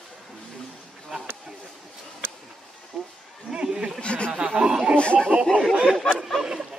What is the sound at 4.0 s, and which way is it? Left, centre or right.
Speech, left.